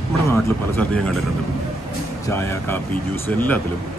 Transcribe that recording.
നമ്മുടെ നാട്ടിൽ പല സ്ഥലത്തും ഞാൻ കണ്ടിട്ടുണ്ട്, ചായ, കാപ്പി, ജ്യൂസ് എല്ലാത്തിലും.